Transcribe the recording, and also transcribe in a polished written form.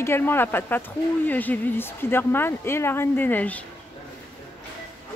Également la Pat' Patrouille, j'ai vu du Spider-Man et la Reine des Neiges.